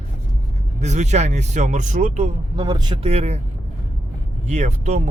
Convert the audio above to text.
Незвичайність цього маршруту номер 4 є в тому,